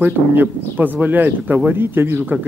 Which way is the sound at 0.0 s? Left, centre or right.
Right.